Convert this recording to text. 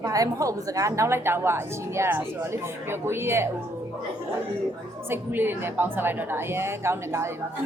ဘာလဲမဟုတ်ဘူးစကားနောက်လိုက်တာကရီနေရတာဆိုတော့လေပြီးတော့ကိုကြီးရဲ့ဟိုစိတ်ကူးလေးတွေနဲ့ပေါင်းစပ်လိုက်တော့ဒါအရမ်းကောင်းတဲ့ကားလေးပါ။